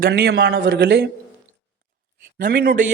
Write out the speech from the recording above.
கண்ணியமானவர்களே, நம்மினுடைய